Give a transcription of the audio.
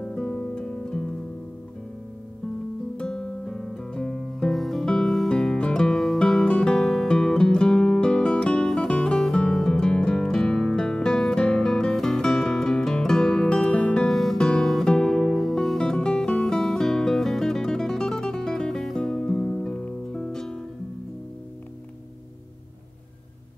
(no speech)